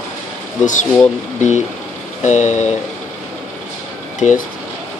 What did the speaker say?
This will be a test.